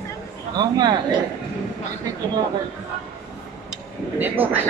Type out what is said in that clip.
Oo nga. Eh, picture ako. Hindi po,